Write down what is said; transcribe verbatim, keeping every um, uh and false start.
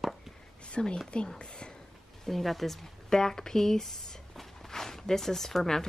So many things. Then you got this back piece. This is for mounting.